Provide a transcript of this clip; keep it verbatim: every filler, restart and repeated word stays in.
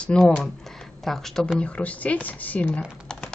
Снова. Так, чтобы не хрустеть сильно.